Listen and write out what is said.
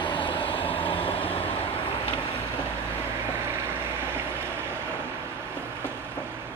(no speech)